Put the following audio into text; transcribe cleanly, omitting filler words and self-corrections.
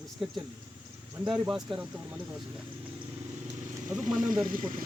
ಸ್ಕೆಚ್ಚಲ್ಲಿ ಭಂಡಾರಿ ಭಾಸ್ಕರ್ ಅಂತ ಅವ್ರ ಮನೆ ತೋರಿಸಿದ್ದಾರೆ. ಅದಕ್ಕೆ ಮೊನ್ನೆ ಒಂದು ಅರ್ಜಿ ಕೊಟ್ಟು.